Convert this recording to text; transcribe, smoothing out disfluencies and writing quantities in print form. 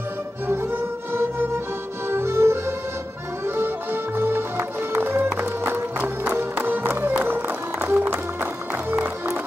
(no speech)